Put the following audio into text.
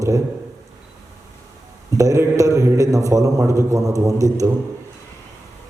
ಅಂದರೆ ಡೈರೆಕ್ಟರ್ ಹೇಳಿದ್ದು ನಾವು ಫಾಲೋ ಮಾಡಬೇಕು ಅನ್ನೋದು ಒಂದಿತ್ತು.